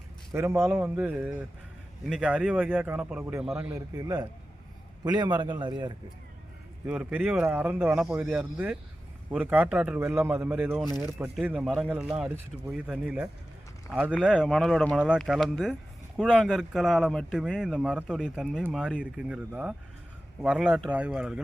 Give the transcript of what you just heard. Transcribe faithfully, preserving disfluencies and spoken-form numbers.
பெரும்பாலும் வந்து இன்றைக்கி அரிய வகையாக காணப்படக்கூடிய மரங்கள் இருக்குது இல்லை, புளிய மரங்கள் நிறையா இருக்குது. இது ஒரு பெரிய ஒரு அடர்ந்த வனப்பகுதியாக இருந்து ஒரு காற்றாற்று வெள்ளம் அது மாதிரி ஏதோ ஒன்று ஏற்பட்டு இந்த மரங்கள் எல்லாம் அடிச்சிட்டு போய் தண்ணியில் அதில் மணலோட மணலாக கலந்து கூழாங்கற்களால் மட்டுமே இந்த மரத்துடைய தன்மை மாறி இருக்குங்கிறது தான் வரலாற்று ஆய்வாளர்கள்.